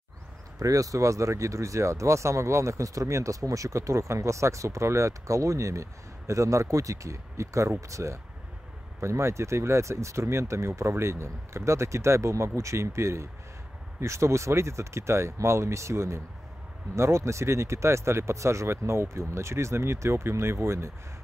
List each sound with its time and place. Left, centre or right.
0.6 s speech: right